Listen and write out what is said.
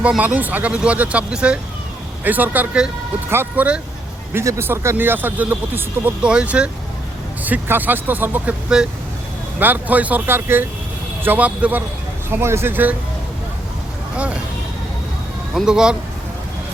মানুষ আগামী 2026-এ এই সরকারকে উৎখাত করে বিজেপি সরকার নিয়ে আসার জন্য প্রতিশ্রুতবদ্ধ হয়েছে। শিক্ষা, স্বাস্থ্য সর্বক্ষেত্রে ব্যর্থ এই সরকারকে জবাব দেওয়ার সময় এসেছে। হ্যাঁ বন্ধুগণ।